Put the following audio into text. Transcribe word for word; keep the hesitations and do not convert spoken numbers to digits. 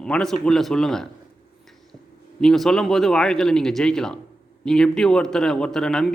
மனசுக்குள்ளே சொல்லுங்கள். நீங்கள் சொல்லும்போது வாழ்க்கையில் நீங்கள் ஜெயிக்கலாம். நீங்கள் எப்படி ஒருத்தரை ஒருத்தரை நம்பி.